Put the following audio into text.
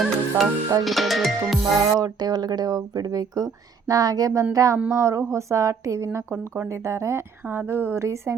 ಸಾಫ್ಟಾಗಿರೋದು ತುಂಬ ಹೊಟ್ಟೆ ಒಳಗಡೆ ಹೋಗ್ಬಿಡಬೇಕು. ನಾ ಹಾಗೆ ಬಂದರೆ ಅಮ್ಮ ಅವರು ಹೊಸ ಟಿವಿನ ಕೊಂಡ್ಕೊಂಡಿದ್ದಾರೆ. ಅದು ರೀಸೆಂಟ್.